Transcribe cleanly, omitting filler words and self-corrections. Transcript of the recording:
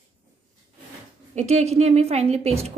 এতিয়া এইখিনি আমি ফাইনেলি পেষ্ট।